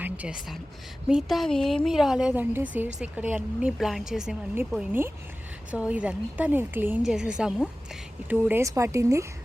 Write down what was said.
చేస్తాను. మిగతావి ఏమీ రాలేదండి సీడ్స్. ఇక్కడ అన్నీ ప్లాంట్ చేసేవన్నీ పోయినాయి. సో ఇదంతా నేను క్లీన్ చేసేసాము. 2 డేస్ పట్టింది.